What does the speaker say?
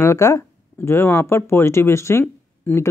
का जो है वहाँ पर पॉजिटिव स्ट्रिंग निकल।